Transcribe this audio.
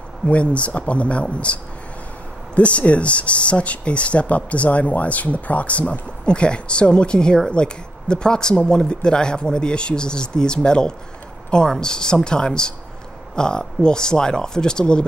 Winds up on the mountains. This is such a step up design-wise from the Proxima. Okay, so I'm looking here, like the Proxima, that I have, one of the issues is these metal arms sometimes will slide off. They're just a little bit